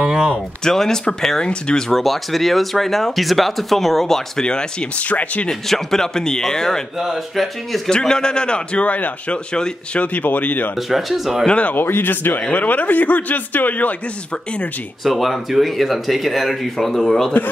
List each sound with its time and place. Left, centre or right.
0.7 s a man's voice: centre
1.9 s speech: centre
4.5 s a man's voice: left
5.0 s speech: left
5.5 s speech: centre
7.0 s speech: centre
7.9 s a man's voice: centre
8.8 s a man's voice: left
10.9 s speech: centre
11.4 s speech: left
11.7 s speech: left
12.4 s a man's voice: left
15.0 s speech: centre